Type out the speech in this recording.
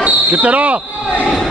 Get that off.